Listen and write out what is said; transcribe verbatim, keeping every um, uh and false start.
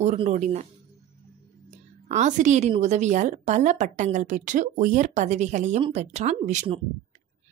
உருண்டோடின. ஆசிரியரின் உதவியால் பல பட்டங்கள் பெற்று உயர் பதவிகளையும் பெற்றான் விஷ்ணு.